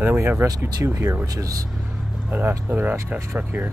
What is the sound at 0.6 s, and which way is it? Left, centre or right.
Speech, right.